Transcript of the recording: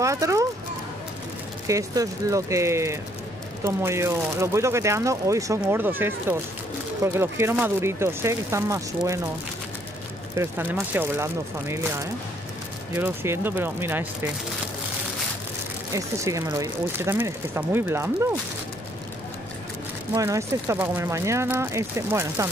Cuatro, que esto es lo que tomo yo. Los voy toqueteando. Hoy son gordos estos, porque los quiero maduritos, ¿eh? Que están más buenos. Pero están demasiado blandos, familia, ¿eh? Yo lo siento, pero mira este. Este sí que me lo... Uy, este también es que está muy blando. Bueno, este está para comer mañana. Este, bueno, están